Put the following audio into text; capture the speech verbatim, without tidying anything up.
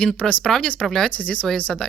Він справді справляється зі своєю задачею.